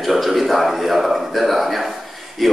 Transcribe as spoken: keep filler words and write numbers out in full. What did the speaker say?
Giorgio Vitali di Alba Mediterranea. Io